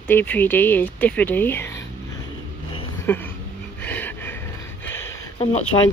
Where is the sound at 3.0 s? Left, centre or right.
Centre.